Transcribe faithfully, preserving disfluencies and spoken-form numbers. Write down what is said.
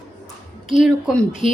কীরকম ভিড়।